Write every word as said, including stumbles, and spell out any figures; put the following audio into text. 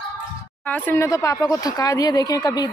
आसिम ने तो पापा को थका दिया, देखें कभी।